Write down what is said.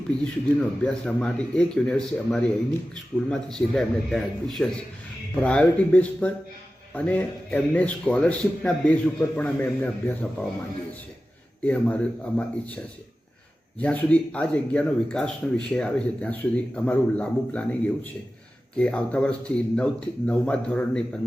PG સુધીનો અભ્યાસ અમારી એક યુનિવર્સિટી, અમારી અહીંની સ્કૂલમાંથી સીધા એમને ત્યાં admissions priority base પર અને એમને સ્કોલરશીપના બેઝ ઉપર પણ અમે એમને અભ્યાસ અપાવવા માંગીએ છીએ. એ અમારી આમાં ઈચ્છા છે. જ્યાં સુધી આ જગ્યાનો વિકાસનો વિષય આવે છે, ત્યાં સુધી અમારું લાંબુ પ્લાનિંગ એવું છે કે આવતા વર્ષથી 9થી નવમા ધોરણની.